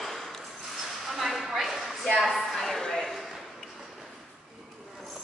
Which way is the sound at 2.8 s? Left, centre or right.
Centre.